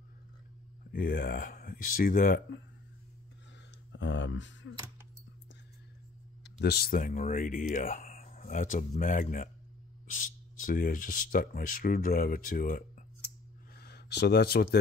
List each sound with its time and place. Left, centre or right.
0.9 s speech: left
4.0 s speech: left
6.6 s speech: left